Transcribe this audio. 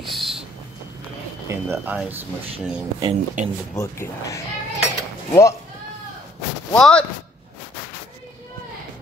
In the ice machine, in the bucket. What? What?